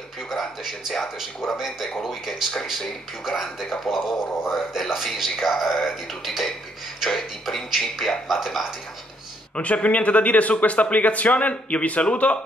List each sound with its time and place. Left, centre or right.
0.3 s a man's voice: centre
9.6 s a man's voice: left